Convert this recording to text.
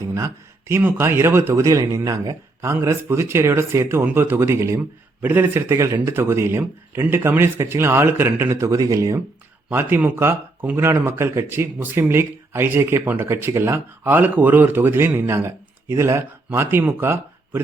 பார்த்தீங்கன்னா திமுக 20 தொகுதிகளை நின்னாங்க. காங்கிரஸ் புதுச்சேரியோட சேர்த்து 9 தொகுதிகளையும், விடுதலை சிறுத்தைகள் 2 தொகுதியிலையும், 2 கம்யூனிஸ்ட் கட்சிகளும் ஆளுக்கு 2 2 தொகுதிகளையும், மதிமுக, கொங்குநாடு மக்கள் கட்சி, முஸ்லீம் லீக், IJK போன்ற கட்சிகள்லாம் ஆளுக்கு ஒரு ஒரு தொகுதியிலையும் நின்னாங்க. இதில் மதிமுக,